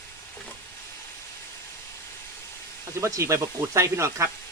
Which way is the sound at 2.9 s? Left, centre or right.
Right.